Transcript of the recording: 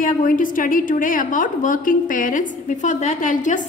We are going to study today about working parents. Before that, I'll just